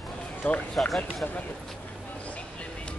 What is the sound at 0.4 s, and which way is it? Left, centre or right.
Speech, left.